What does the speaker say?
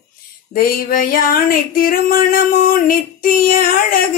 தெய்வ யானை திருமணமோ நித்திய அழகு.